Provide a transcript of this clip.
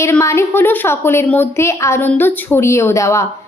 এর মানে হলো সকলের মধ্যে আনন্দ ছড়িয়েও দেওয়া।